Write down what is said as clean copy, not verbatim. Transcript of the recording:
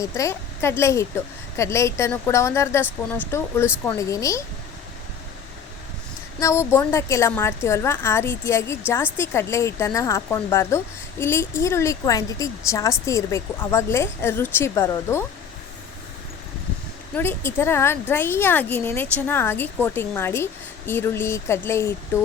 ಸ್ನೇಹಿತರೆ, ಕಡಲೆ ಹಿಟ್ಟನ್ನು ಕೂಡ ಒಂದು ಅರ್ಧ ಸ್ಪೂನಷ್ಟು ಉಳಿಸ್ಕೊಂಡಿದ್ದೀನಿ. ನಾವು ಬೋಂಡಕ್ಕೆಲ್ಲ ಮಾಡ್ತೀವಲ್ವ, ಆ ರೀತಿಯಾಗಿ ಜಾಸ್ತಿ ಕಡಲೆ ಹಿಟ್ಟನ್ನು ಹಾಕ್ಕೊಳ್ಬಾರ್ದು. ಇಲ್ಲಿ ಈರುಳ್ಳಿ ಕ್ವಾಂಟಿಟಿ ಜಾಸ್ತಿ ಇರಬೇಕು, ಆವಾಗಲೇ ರುಚಿ ಬರೋದು. ನೋಡಿ, ಈ ಥರ ಡ್ರೈ ಆಗಿನೇ ಚೆನ್ನಾಗಿ ಕೋಟಿಂಗ್ ಮಾಡಿ ಈರುಳ್ಳಿ, ಕಡಲೆ ಹಿಟ್ಟು.